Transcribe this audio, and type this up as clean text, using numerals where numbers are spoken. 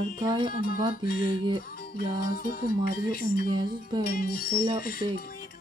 Gāja un vadīja Jāzepu, Mariju un Jēzus bērniņu ceļā uz Ēģipti.